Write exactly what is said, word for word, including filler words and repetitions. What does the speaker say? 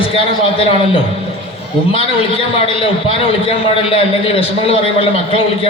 നിസ്കാരം ബാത്തിലാണല്ലോ. ഉമ്മാനെ വിളിക്കാൻ പാടില്ല, ഉപ്പാനെ വിളിക്കാൻ പാടില്ല, അല്ലെങ്കിൽ വിഷമങ്ങൾ പറയുമ്പോൾ മക്കളെ വിളിക്കാൻ.